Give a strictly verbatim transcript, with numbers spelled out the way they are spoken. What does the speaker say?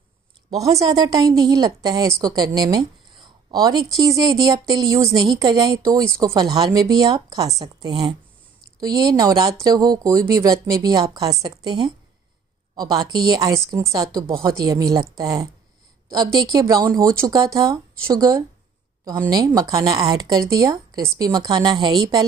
बहुत ज़्यादा टाइम नहीं लगता है इसको करने में। और एक चीज़ है, यदि आप तिल यूज़ नहीं करें तो इसको फलहार में भी आप खा सकते हैं। तो ये नवरात्र हो, कोई भी व्रत में भी आप खा सकते हैं। और बाकी ये आइसक्रीम के साथ तो बहुत ही यमी लगता है। तो अब देखिए ब्राउन हो चुका था शुगर, तो हमने मखाना ऐड कर दिया। क्रिस्पी मखाना है ही पहले।